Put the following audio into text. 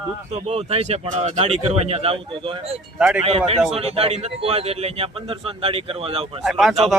દુઃખ તો બહુ થાય છે, પણ હવે દાડી કરવા ત્યાં જવું તો જોઈએ. દાડી કરવા જવું. 300 ની દાડી નથી પોહાતી, એટલે અહીંયા 1500 ની દાડી કરવા જવું પડે. 500 તો.